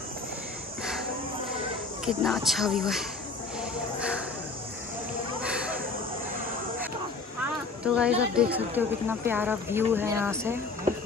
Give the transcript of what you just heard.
कितना अच्छा व्यू है। तो गाइस आप देख सकते हो कितना प्यारा व्यू है यहाँ से।